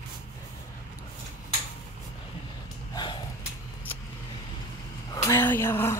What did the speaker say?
Well, y'all,